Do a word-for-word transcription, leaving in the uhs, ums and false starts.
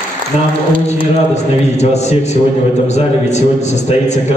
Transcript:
Нам очень радостно видеть вас всех сегодня в этом зале, ведь сегодня состоится